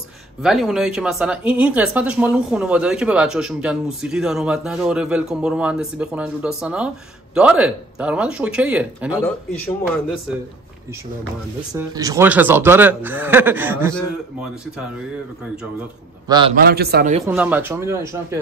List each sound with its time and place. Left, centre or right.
0.4 s speech: centre
11.7 s speech: centre
16.3 s a man's voice: centre
16.5 s a man's voice: right
17.2 s speech: centre